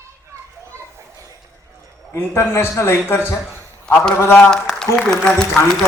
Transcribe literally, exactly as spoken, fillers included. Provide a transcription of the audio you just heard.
International anchor છે. આપણે બધા ખૂબ એમનાથી જાણીતા.